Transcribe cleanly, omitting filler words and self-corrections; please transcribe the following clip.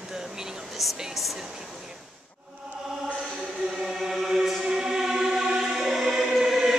The meaning of this space to the people here.